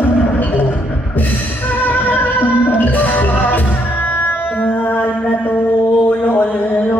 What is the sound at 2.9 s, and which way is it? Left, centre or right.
Music, left.